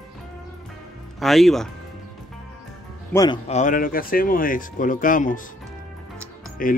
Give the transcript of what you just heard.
Ahí va. Bueno, ahora lo que hacemos es colocamos el